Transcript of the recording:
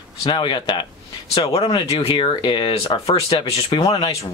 So now we got that. So what I'm going to do here is our first step is just we want a nice